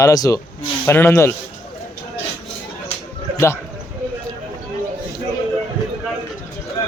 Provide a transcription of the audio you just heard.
1200, 1200. దా.